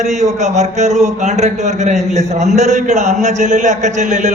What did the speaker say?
ఒక worker, contract worker ఏం లేదు సార్. అందరూ ఇక్కడ అన్న చెల్లెలు, అక్క చెల్లెలు.